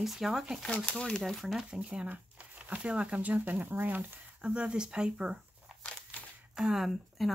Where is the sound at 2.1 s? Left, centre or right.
Right.